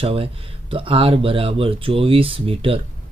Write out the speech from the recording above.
દર્શાવાય. તો આર બરાબર 24 મીટર.